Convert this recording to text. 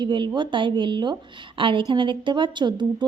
বেলবো, তাই বেললো। আর এখানে দেখতে পাচ্ছ দুটো।